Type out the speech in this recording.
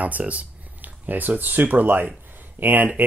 Ounces. Okay, so it's super light. And it